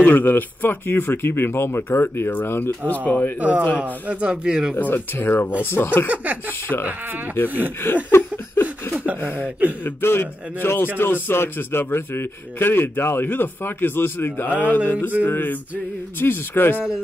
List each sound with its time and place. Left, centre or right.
0.0 s speech: left
3.1 s speech: left
3.3 s speech: right
4.7 s speech: left
7.4 s speech: right
7.8 s a sound: left
9.4 s speech: right
9.8 s speech: left